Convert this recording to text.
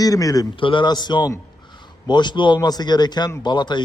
1 milim tolerasyon boşluğu olması gereken balatayı.